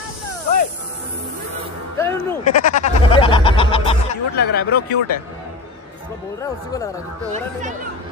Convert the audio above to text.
Cute लग रहा है ब्रो, क्यूट है। उसको बोल रहा है, उसी को लग रहा है, जिसको हो रहा है नहीं।